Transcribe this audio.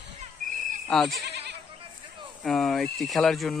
আজ একটি খেলার জন্য।